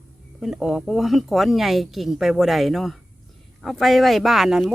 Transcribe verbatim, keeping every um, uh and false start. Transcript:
เพิ่นออกเพราะว่ามันขอนใหญ่กิ่งไปบ่ได้เนาะ เอาไปไว้บ้านนั่น